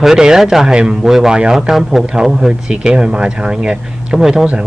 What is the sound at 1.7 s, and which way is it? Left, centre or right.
Speech, centre.